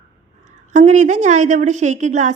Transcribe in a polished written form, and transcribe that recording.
അങ്ങനെ ഇത് ഞാൻ ഇതവിടെ ഷേക്ക് ഗ്ലാസ്.